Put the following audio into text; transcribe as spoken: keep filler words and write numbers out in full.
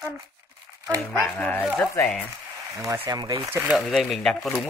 Dây mạng là rất rẻ. Em qua xem cái chất lượng cái dây mình đặt có đúng.